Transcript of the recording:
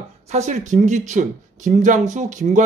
사실 김기춘, 김장수,